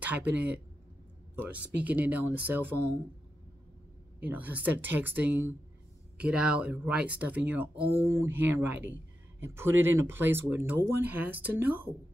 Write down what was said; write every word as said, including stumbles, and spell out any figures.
Typing it or speaking it on the cell phone. You know, instead of texting, get out and write stuff in your own handwriting and put it in a place where no one has to know.